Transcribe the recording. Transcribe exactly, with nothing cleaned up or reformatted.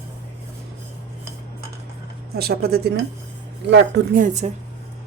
अशा पद्धतीने लाटून घ्यायचं आहे.